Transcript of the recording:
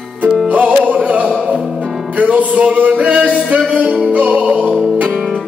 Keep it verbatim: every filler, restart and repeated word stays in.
Ahora quedo solo en este mundo.